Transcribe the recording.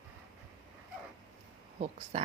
63